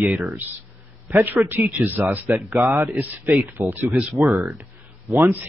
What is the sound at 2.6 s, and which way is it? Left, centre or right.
Speech, right.